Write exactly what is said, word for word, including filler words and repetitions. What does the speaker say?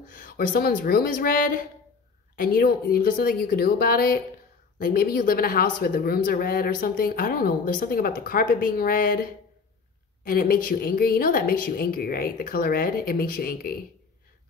Or someone's room is red and you don't, there's nothing you can do about it. Like maybe you live in a house where the rooms are red or something. I don't know. There's something about the carpet being red and it makes you angry. You know that makes you angry, right? The color red, it makes you angry.